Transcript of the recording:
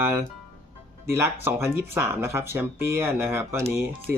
Deluxe 2023 นะครับแชมเปี้ยนนะครับก็นี้